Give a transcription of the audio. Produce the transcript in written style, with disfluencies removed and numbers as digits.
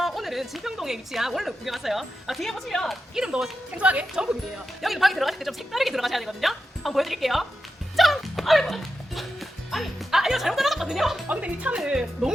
오늘은 진평동에 위치한 원룸 구경 왔어요. 뒤에 보시면 이름도 생소하게 정품이에요. 여기는 방에 들어가실 때 좀 색다르게 들어가셔야 되거든요. 한번 보여드릴게요. 짠! 아이고! 아니, 아니요, 잘못 떨어졌거든요. 근데 이 차는 너무